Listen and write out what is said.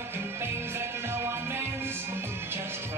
Things that no one mends. Just.